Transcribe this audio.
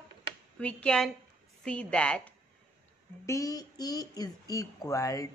We can see that DE is equal